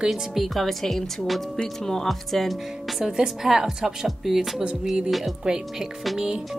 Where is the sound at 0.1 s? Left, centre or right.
Centre.